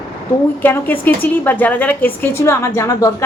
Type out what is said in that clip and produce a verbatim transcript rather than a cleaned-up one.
তুই কেন কেস খেয়েছিলি বা যারা যারা কেস খেয়েছিল আমার জানার দরকার।